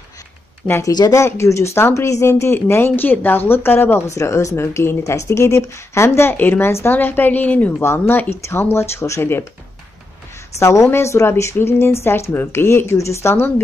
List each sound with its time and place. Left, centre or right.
0.8 s speech: left
1.1 s speech: left
4.2 s speech: left
10.6 s speech: left